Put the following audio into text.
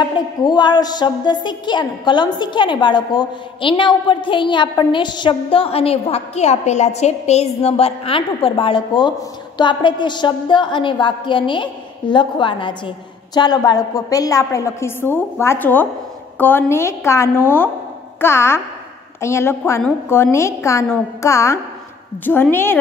આપણે કુવાળો શબ્દ શીખ્યા, કલમ શીખ્યા ને બાળકો, એના ઉપરથી અહીંયા આપણને શબ્દ અને વાક્ય આપેલા છે પેજ નંબર 8 ઉપર બાળકો. તો આપણે તે શબ્દ અને વાક્યને લખવાના છે. ચાલો બાળકો, પહેલાં આપણે લખીશું, વાંચો. કને કાનો કા, અહીંયા લખવાનું કને કાનો કા, જને.